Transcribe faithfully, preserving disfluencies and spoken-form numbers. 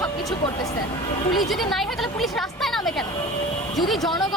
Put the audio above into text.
সবকিছু করতেছে। পুলিশ যদি নাই হয়, তাহলে পুলিশ রাস্তায় নামে কেন? যদি জনগণ